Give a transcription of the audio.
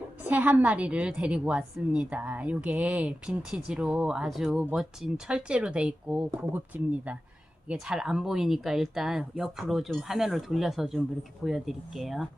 새 한 마리를 데리고 왔습니다. 요게 빈티지로 아주 멋진 철제로 돼 있고 고급집니다. 이게 잘 안 보이니까 일단 옆으로 좀 화면을 돌려서 좀 이렇게 보여드릴게요.